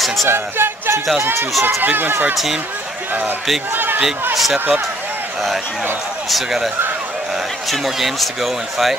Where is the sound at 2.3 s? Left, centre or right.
Centre.